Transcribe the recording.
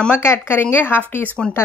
नमक ऐड करेंगे, ½ tea spoon.